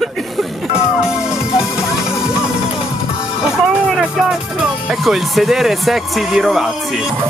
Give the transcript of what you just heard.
Ho paura, cazzo! Ecco il sedere sexy di Rovazzi.